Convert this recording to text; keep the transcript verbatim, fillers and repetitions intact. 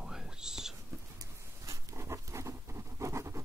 Hours.